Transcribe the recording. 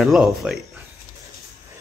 ഓഫായി.